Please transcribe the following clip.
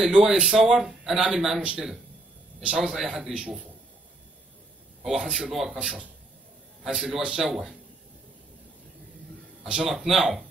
اللي هو يتصور أنا عامل معاه مشكلة، مش عاوز اي حد يشوفه. هو حاسس ان هو اتكسر، حاسس ان هو اتشوه، عشان اقنعه.